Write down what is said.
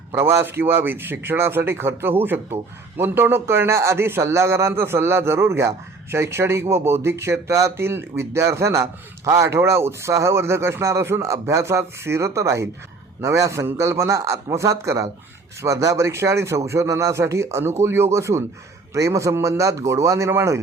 प्रवास किंवा शिक्षणासाठी खर्च होऊ शकतो. गुंतवणूक करण्याआधी सल्लागारांचा सल्ला जरूर घ्या. शैक्षणिक व बौद्धिक क्षेत्रातील विद्यार्थ्यांना हा आठवडा उत्साहवर्धक असणार असून अभ्यासात स्थिरता राहील. नव्या संकल्पना आत्मसात कराल. स्पर्धा परीक्षा आणि संशोधनासाठी अनुकूल योग असून प्रेमसंबंधात गोडवा निर्माण होईल.